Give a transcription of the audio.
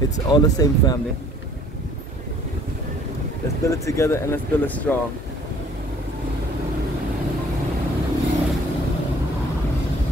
It's all the same family. Let's build it together and let's build it strong.